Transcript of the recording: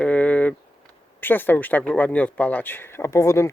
Przestał już tak ładnie odpalać, a powodem